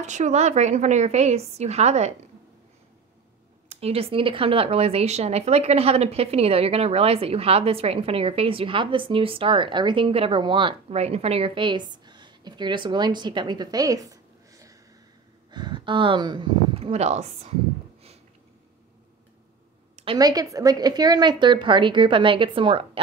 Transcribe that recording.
True love right in front of your face. You have it. You just need to come to that realization. I feel like you're going to have an epiphany, though. You're going to realize that you have this right in front of your face. You have this new start, everything you could ever want right in front of your face, if you're just willing to take that leap of faith. What else? I might get, like, if you're in my third party group, I might get some more